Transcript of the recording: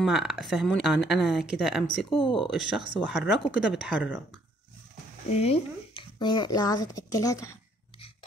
فهموني أنا كده امسكه الشخص واحركه كده بيتحرك. وهنا لو عايزة تأكلها.